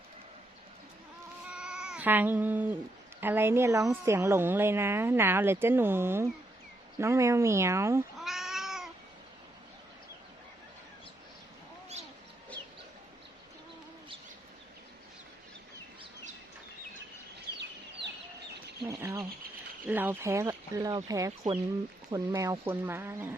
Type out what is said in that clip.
คาง อะไรเนี่ยร้องเสียงหลงเลยนะ หนาวเหรอจ๊ะหนู น้องแมวเหมียว ไม่เอา เราแพ้ขนแมวขนหมาเนี่ย